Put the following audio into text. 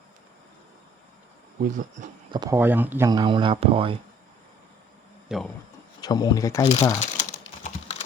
อุ้ยแล้วพลอยยังเงาเลยครับพลอย เดี๋ยวชมองค์นี้ใกล้ๆดีกว่า